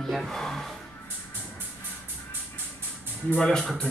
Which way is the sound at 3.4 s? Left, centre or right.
Centre.